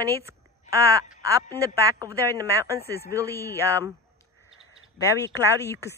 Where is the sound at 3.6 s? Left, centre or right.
Centre.